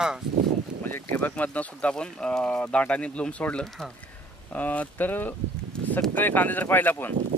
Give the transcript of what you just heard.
म्हणजे ठिबकमधनं सुद्धा आपण दांडाने ब्लूम सोडलं. तर सगळे कांदे जर पाहिले आपण.